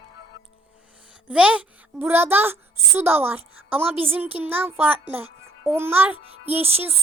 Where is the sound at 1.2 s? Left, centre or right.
Centre.